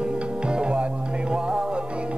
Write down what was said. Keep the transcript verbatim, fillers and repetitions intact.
So watch me wallaby.